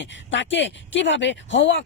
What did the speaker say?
তাকে কিভাবে হওয়া।